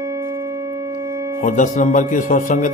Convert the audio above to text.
और 10 नंबर की स्वर संगति।